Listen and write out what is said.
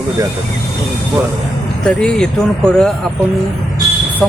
तरी इथून पुढं आपण.